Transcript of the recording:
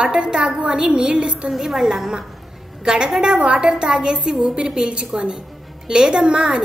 Water తాగు అని నీళ్ళిస్తుంది వాళ్ళమ్మ. గడగడ వాటర్ తాగేసి ఊపిరి పీల్చుకొని లేదమ్మా అని.